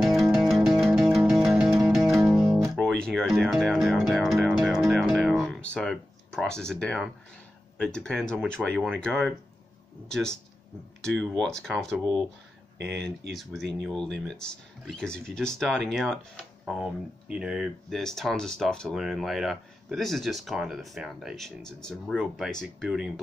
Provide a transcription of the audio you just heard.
Or you can go down, down, down, down, down, down, down, down. So prices are down. It depends on which way you want to go. Just do what's comfortable and is within your limits, because if you're just starting out, you know, there's tons of stuff to learn later, but this is just kind of the foundations and some real basic building